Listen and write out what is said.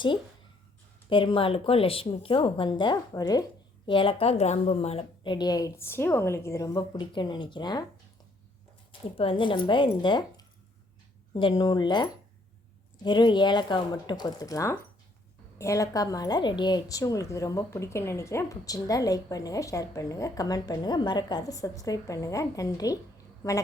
பெருமாளுக்கும் லக்ஷ்மிக்கும் உகந்த ஒரு ஏலக்காய் கிராம்பு மாலை ரெடி ஆயிடுச்சு. உங்களுக்கு இது ரொம்ப பிடிக்கும்னு நினைக்கிறேன். இப்போ வந்து நம்ம இந்த நூலில் வெறும் ஏலக்காவை மட்டும் கொத்துக்கலாம். ஏலக்காய் மாலை ரெடி ஆயிடுச்சு. உங்களுக்கு இது ரொம்ப பிடிக்கும்னு நினைக்கிறேன். பிடிச்சிருந்தா லைக் பண்ணுங்கள், ஷேர் பண்ணுங்கள், கமெண்ட் பண்ணுங்கள், மறக்காத சப்ஸ்கிரைப் பண்ணுங்கள். நன்றி, வணக்கம்.